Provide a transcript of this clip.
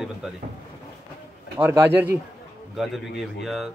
45। और गाजर जी? गाजर बिकी है भैया।